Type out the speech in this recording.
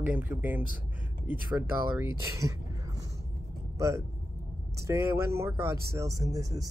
GameCube games, each for $1 each. But today I went more garage sales, and this is